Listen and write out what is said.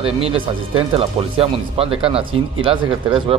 De miles asistentes, la Policía Municipal de Kanasín y la Secretaría de Seguridad.